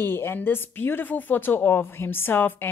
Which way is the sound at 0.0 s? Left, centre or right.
Left.